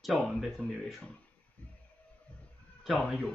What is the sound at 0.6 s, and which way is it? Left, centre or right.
Speech, left.